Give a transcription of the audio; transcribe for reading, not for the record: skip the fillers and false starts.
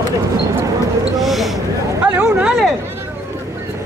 Dale, una, dale.